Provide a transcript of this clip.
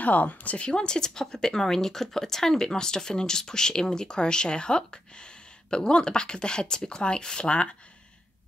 Hole. So if you wanted to pop a bit more in, you could put a tiny bit more stuff in and just push it in with your crochet hook. But we want the back of the head to be quite flat.